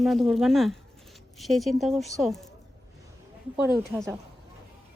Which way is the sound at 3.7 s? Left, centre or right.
Centre.